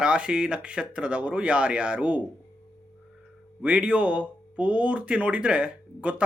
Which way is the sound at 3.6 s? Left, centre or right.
Right.